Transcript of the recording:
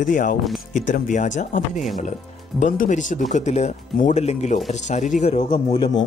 ആവും ഇത്തരം വ്യാജ അഭിനയങ്ങൾ. ബന്ധു മരിച്ച ദുഃഖത്തിൽ മൂടല്ലെങ്കിലോ ശാരീരിക രോഗം മൂലമോ.